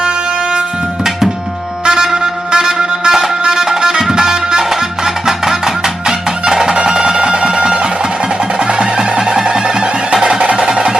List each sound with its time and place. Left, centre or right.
1.8 s music: centre